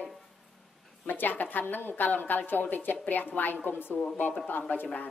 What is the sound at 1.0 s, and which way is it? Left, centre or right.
A woman's voice, left.